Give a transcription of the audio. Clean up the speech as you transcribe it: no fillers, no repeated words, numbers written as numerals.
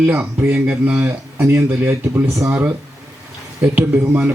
എല്ലാം പ്രിയങ്കരനായ അനിയൻ തലയാറ്റുപള്ളി സാറ്, ഏറ്റവും.